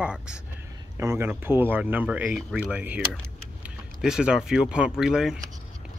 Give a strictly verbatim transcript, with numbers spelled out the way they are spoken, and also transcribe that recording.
Box, and we're gonna pull our number eight relay here. This is our fuel pump relay.